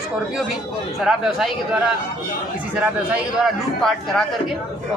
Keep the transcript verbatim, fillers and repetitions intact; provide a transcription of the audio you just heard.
Scorpio भी शराब व्यवसायी के द्वारा किसी शराब व्यवसायी के द्वारा लूटपाट करा करके।